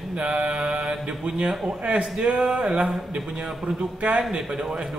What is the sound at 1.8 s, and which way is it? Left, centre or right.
Speech, right.